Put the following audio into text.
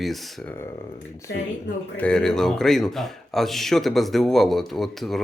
Віз Тері на Україну. Тері на Україну. Так. А що тебе здивувало? От.